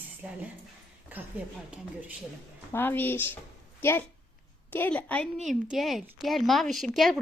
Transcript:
Sizlerle kahve yaparken görüşelim. Maviş gel. Gel annem gel. Gel Mavişim gel.